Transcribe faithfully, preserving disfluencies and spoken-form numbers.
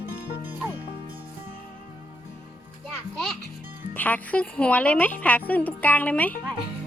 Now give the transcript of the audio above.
ยากแท้ ผ่าครึ่งหัวเลยไหมผ่าครึ่งตรงกลางเลยไหม ไป